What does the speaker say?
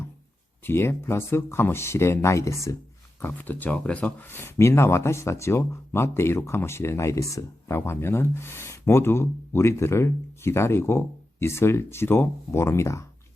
뒤에 플러스 かもしれないです가 붙었죠. 그래서 みんな私たちを待っているかもしれないです 라고 하면은 모두 우리들을 기다리고 있을지도 모릅니다.